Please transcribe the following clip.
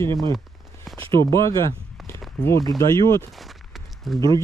Мы, что бага воду дает.